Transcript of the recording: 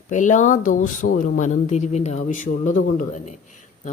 അപ്പോൾ എല്ലാ ദിവസവും ഒരു മനംതിരിവിന്റെ ആവശ്യമുള്ളത് കൊണ്ട് തന്നെ.